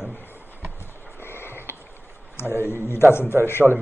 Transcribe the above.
He doesn't, Sholem.